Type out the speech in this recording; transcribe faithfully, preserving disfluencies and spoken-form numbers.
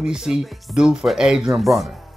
B C do for Adrien Broner?